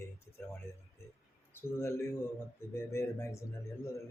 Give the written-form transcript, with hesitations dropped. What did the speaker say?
ಚಿತ್ರ ಮಾಡಿದರಂತೆ. ಸುಧಾದಲ್ಲಿಯೂ ಮತ್ತು ಬೇರೆ ಬೇರೆ ಮ್ಯಾಗ್ಝಿನಲ್ಲಿ ಎಲ್ಲದರಲ್ಲಿಯೂ.